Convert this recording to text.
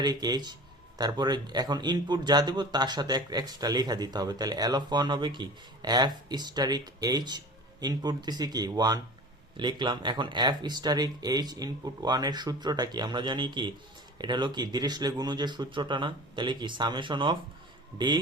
H. তারপরে এখন input যা দেবো তার সাথে এক এক্সট্রা লেখা দিতে হবে। তাহলে L of one হবে কি F steric H, input দিছি কি ওয়ান লিখলাম। এখন F steric H input ওয়ানের সূত্রটা কি আমরা জানি কি, এটা হলো কি দিরিশলে গুণজের সূত্রটা না? তাহলে কি summation of D.